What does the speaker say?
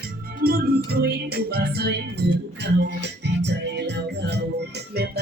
มุ่นคุยผู้บาไซเหมือนเก่าดีใจแล้วเราแม่